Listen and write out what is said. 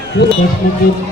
Coach Mungkin.